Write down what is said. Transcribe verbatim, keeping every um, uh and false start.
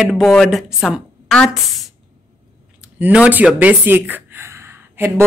Headboard, some arts, not your basic headboard.